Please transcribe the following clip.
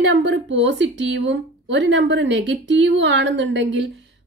Number പോസിറ്റീവും ഒരു number നെഗറ്റീവും ആണെന്നുണ്ടെങ്കിൽ.